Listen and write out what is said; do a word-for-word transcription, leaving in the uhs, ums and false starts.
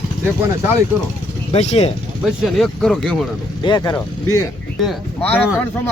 એકોને ચાળી કરો. બસે. બસો ને એક કરો ઘેહોડાનો. બે કરો. બે બે. મારે ત્રણસો.